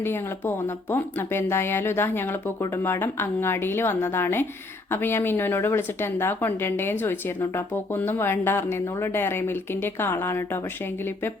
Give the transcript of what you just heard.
ഞങ്ങൾ പോന്നപ്പോൾ. അപ്പോൾ എന്തായാലും ഇതാ ഞങ്ങൾ പൂക്കോട്ടുംപാടം അങ്ങാടിയിൽ വന്നതാണ്. അപ്പോൾ ഞാൻ മിന്നുവിനോട് വിളിച്ചിട്ട് എന്താ കൊണ്ടുവരണ്ടേന്ന് ചോദിച്ചിരുന്നു കേട്ടോ. അപ്പോൾ ഒന്നും വേണ്ട പറഞ്ഞിരുന്നുള്ളൂ. ഡയറി മിൽക്കിന്റെ ഒക്കെ ആളാണ് കേട്ടോ. പക്ഷേ എങ്കിലും ഇപ്പോൾ